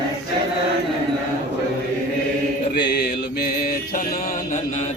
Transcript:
Rail में छनन।